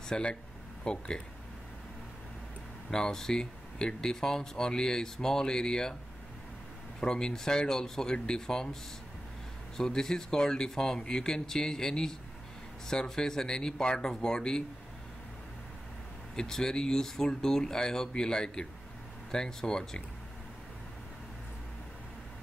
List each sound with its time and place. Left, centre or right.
0.1 s speech: centre
2.9 s speech: centre
7.0 s speech: centre
9.8 s speech: centre
16.3 s speech: centre